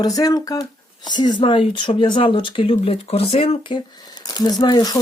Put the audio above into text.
Корзинка. Всі знають, що в'язалочки люблять корзинки. Не знаю, що.